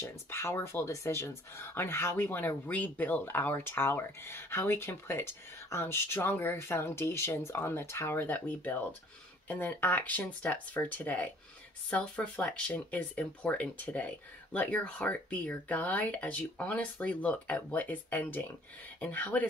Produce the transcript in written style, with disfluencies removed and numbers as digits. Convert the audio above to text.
Powerful decisions on how we want to rebuild our tower, how we can put stronger foundations on the tower that we build. And then action steps for today. Self-reflection is important today. Let your heart be your guide as you honestly look at what is ending and how it is.